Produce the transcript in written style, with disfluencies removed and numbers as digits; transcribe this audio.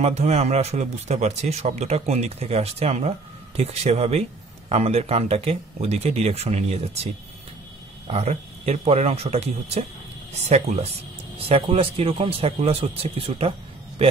মাধ্যমে আমরা আসলে বুঝতে পারছি শব্দটা কোন দিক থেকে আসছে, আমরা ঠিক সেভাবেই আমাদের কানটাকে ওদিকে ডিরেকশনে নিয়ে যাচ্ছি। আর এর পরের অংশটা কি হচ্ছে? স্যাকুলাস। স্যাকুলাস কীরকম? স্যাকুলাস হচ্ছে কিছুটা